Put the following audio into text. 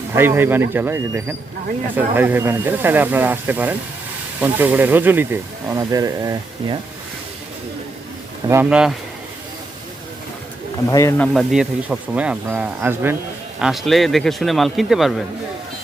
ভাই ভাই বাণিজ্যালয়, এই যে দেখেন আসলে ভাই ভাই বাণিজ্যালয়, তাহলে আপনারা আসতে পারেন পঞ্চগড়ের রজলিতে ওনাদের ইয়া। আমরা ভাইয়ের নাম্বার দিয়ে থাকি সবসময়, আপনারা আসবেন, আসলে দেখে শুনে মাল কিনতে পারবেন।